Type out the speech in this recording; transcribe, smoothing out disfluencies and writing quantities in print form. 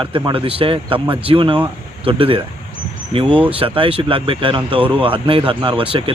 ಪ್ರಾರ್ಥನೆ ಮಾಡೋದಿಷ್ಟೇ, ತಮ್ಮ ಜೀವನ ದೊಡ್ಡದಿದೆ. ನೀವು ಶತಾಯುಷಿಗಳಾಗಬೇಕಾಗಿರೋಂಥವ್ರು 15-16 ವರ್ಷಕ್ಕೆ.